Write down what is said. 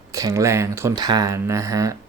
แข็งแรงทนทานนะฮะ